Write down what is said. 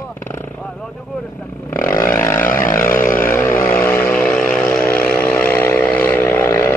Ó, não segura essa coisa.